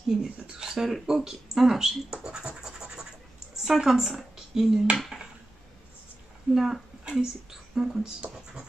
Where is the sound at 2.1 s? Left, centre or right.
Right.